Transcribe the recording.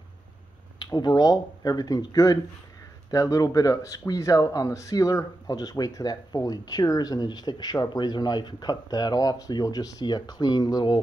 Overall, everything's good. That little bit of squeeze out on the sealer, I'll just wait till that fully cures and then just take a sharp razor knife and cut that off so you'll just see a clean little